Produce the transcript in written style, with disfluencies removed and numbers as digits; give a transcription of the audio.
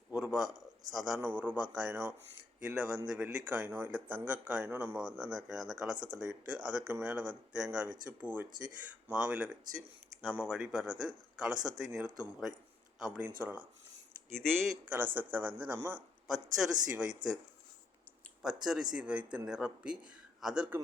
ரூ. 1 சாதாரண ரூ. 1 காயினோ இல்லை வந்து வெள்ளி காயினோ இல்லை தங்க காயினோ நம்ம வந்து அந்த அந்த கலசத்தில் இட்டு அதற்கு மேலே வந்து தேங்காய் வச்சு பூ வச்சு மாவிலை வச்சு நம்ம வழிபடுறது கலசத்தை நிறுத்தும் முறை அப்படின்னு சொல்லலாம். இதே கலசத்தை வந்து நம்ம பச்சரிசி வைத்து நிரப்பி அதற்கு.